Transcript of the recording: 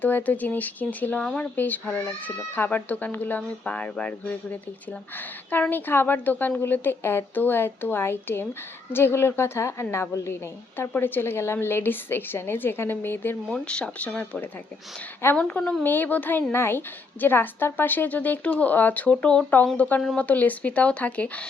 এত জিনিস কিনছিল, আমার বেশ ভালো লাগছিল। খাবার দোকানগুলো আমি বারবার ঘুরে ঘুরে দেখছিলাম, কারণ এই খাবার দোকানগুলোতে এত এত আইটেম যেগুলোর কথা আর না বললেই নেই। তারপরে চলে গেলাম লেডিস সেকশানে, যেখানে মেয়েদের মন সবসময় পড়ে থাকে। এমন কোনো মেয়ে বোধহয় নাই যে রাস্তার পাশে যদি একটু ছোট টং দোকানের মতো লেসপিতাও থাকে,